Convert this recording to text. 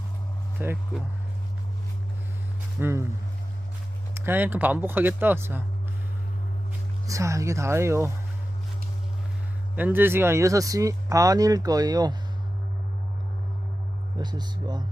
됐고. 그냥 이렇게 반복하겠다. 자, 이게 다예요. 현재 시간 6시 반일 거예요. 6시 반.